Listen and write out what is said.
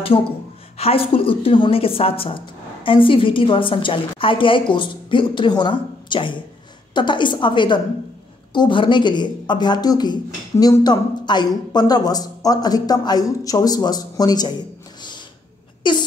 को high school उत्तीर्ण होने के साथ साथ NCVT द्वारा संचालित ITI course भी उत्तीर्ण होना चाहिए तथा इस आवेदन को भरने के लिए अभ्यर्थियों की न्यूनतम आयु 15 वर्ष और अधिकतम आयु 24 वर्ष होनी चाहिए। इस